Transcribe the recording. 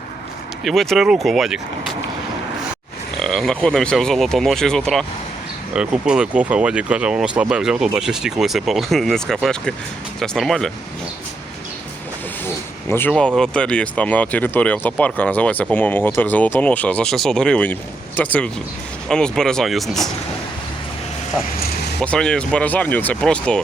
І витри руку, Вадік. Знаходимося в Золотоноші з утра. Купили кофе, Вадік каже, воно слабе, взяв туди ще стік висипав, не з кафешки. Зараз нормально? Ночували, готель є там на території автопарка, називається, по-моєму, готель Золотоноша за 600 гривень. Та це воно з Березаню. По сравнению з Березаню, це просто.